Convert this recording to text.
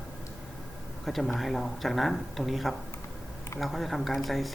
ก็จะมาให้เรา จากนั้นตรงนี้ครับ เราก็จะทำการใส่